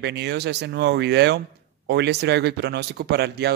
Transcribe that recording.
Bienvenidos a este nuevo video. Hoy les traigo el pronóstico para el día.